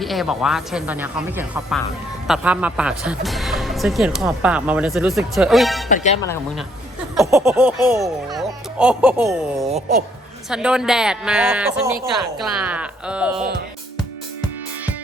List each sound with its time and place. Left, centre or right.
0.0 s speech: centre
5.9 s speech: left
7.2 s speech: centre
9.6 s speech: centre
10.5 s speech: centre